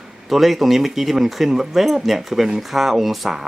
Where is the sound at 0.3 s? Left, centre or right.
Centre.